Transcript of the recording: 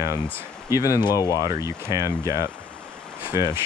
And even in low water, you can get fish.